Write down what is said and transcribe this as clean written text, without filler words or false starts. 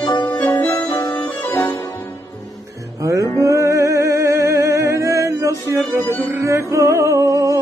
Al ver en los cierros de tu rejo.